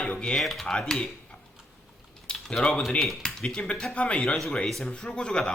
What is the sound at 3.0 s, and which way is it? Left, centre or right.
Speech, centre.